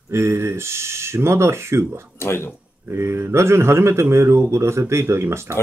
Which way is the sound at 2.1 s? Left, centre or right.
Left.